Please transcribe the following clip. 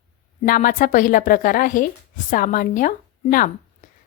नामाचा पहिला प्रकार आहे सामान्य नाम.